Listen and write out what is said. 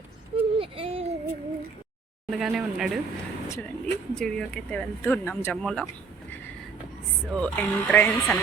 ముందుగానే ఉన్నాడు చూడండి. జుడియోకి అయితే వెళ్తూ ఉన్నాం జమ్మూలో. So entrance.